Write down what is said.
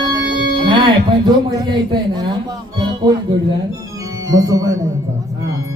नाही, पण जो मध्ये यायचा आहे ना, त्याला कोण आहे जोडीदार? मसोबा नाही यांचा. हा.